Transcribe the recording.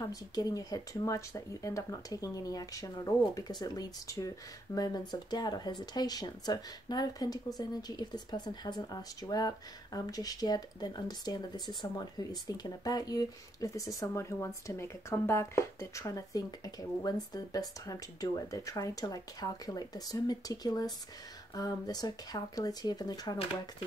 You get in your head too much that you end up not taking any action at all, because it leads to moments of doubt or hesitation. So Knight of Pentacles energy, if this person hasn't asked you out just yet, then understand that this is someone who is thinking about you. If this is someone who wants to make a comeback, they're trying to think, okay, well, when's the best time to do it? They're trying to like calculate. They're so meticulous, they're so calculative, and they're trying to work things.